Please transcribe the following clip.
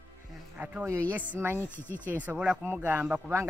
Ate oyo ye simanyi kiki kyensobola kumugamba kubanga.